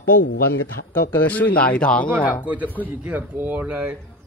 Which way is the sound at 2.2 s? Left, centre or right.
Right.